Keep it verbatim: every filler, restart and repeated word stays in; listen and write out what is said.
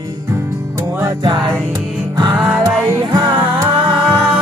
หัวใจ อะไรหา